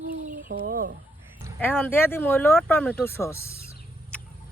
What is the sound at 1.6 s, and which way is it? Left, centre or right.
Speech, centre.